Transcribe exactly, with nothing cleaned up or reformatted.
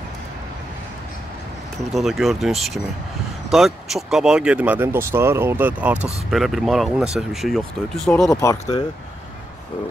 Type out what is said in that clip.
Burada da gördüyünüz kimi. Daha çox qabağa getmədim dostlar. Orada artıq belə bir maraqlı nəsə bir şey yoxdur. Düzdür, orada da parkdır.